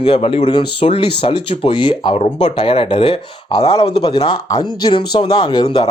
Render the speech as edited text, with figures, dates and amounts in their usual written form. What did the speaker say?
வழி விடுங்கன்னு சொல்லி சலிச்சு போய் அவர் ரொம்ப டயர்டாயிட்டாரு. அதனால் வந்து பார்த்தீங்கன்னா 5 நிமிஷம் தான் அங்கே இருந்தார்.